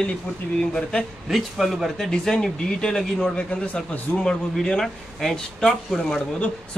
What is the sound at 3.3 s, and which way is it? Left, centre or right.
Speech, centre.